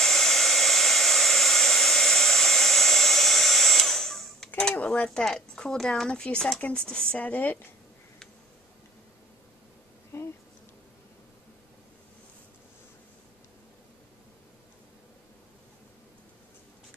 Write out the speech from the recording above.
Okay, we'll let that cool down a few seconds to set it. Okay.